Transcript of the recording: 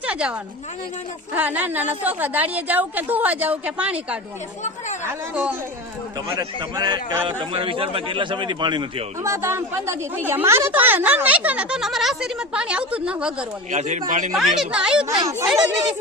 ક્યાં જવાનું? હા, નાના નાના છોકરા, દાડીએ જાવું કે ધોવા જાવું કે પાણી કાઢવું? તમારા વિસ્તારમાં કેટલા સમયથી પાણી નથી આવતું? અમારે તો આમ 15 દી થઈ ગયા. મારે તો આ નળ નાખ્યા ને તો અમારા આ શેરીમાં પાણી આવતું જ ન વગર ઓલે. આ શેરીમાં પાણી નથી પાણી જ ના આવ્યું જ નહીં, સડ્યું જ નહીં.